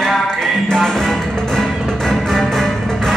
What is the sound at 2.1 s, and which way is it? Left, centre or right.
Music, centre.